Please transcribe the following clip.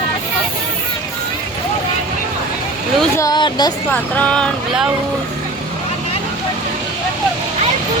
Loser 10માં 3, blouse.